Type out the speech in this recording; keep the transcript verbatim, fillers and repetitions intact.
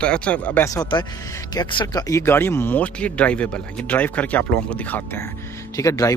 तो अच्छा, अब ऐसा होता है कि अक्सर ये गाड़ी मोस्टली ड्राइवेबल है, ये ड्राइव करके आप लोगों को दिखाते हैं, ठीक है, ड्राइव।